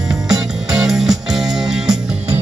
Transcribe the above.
(no speech)